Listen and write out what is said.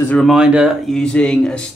As a reminder, using a